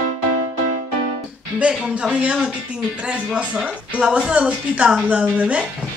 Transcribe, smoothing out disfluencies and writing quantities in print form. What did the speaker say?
Bé, com ja veieu, aquí tinc tres bosses. La bossa de l'hospital del bebè.